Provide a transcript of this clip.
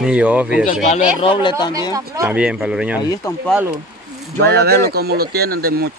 Ni yo, fíjese. El palo de roble también. También, para los riñones. Ahí está un palo. Vaya a verlo como lo tienen de